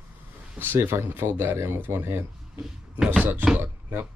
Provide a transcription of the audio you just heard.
Let's see if I can fold that in with one hand. No such luck. Nope.